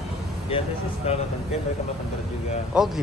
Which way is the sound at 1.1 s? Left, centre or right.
Centre.